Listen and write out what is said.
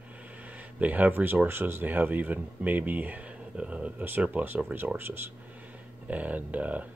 They have resources, they have even maybe a surplus of resources. And